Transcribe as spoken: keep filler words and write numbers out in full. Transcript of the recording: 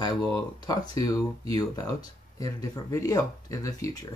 I will talk to you about in a different video in the future.